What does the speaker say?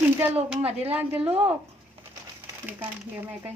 กิ๋นเต๊อะลูก มันบ่ได้ล้างเต๊อะลูก เดี๋ยวก่อน เดี๋ยวแม่ก่อน